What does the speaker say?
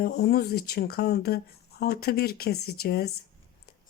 Omuz için kaldı. 6 1 keseceğiz.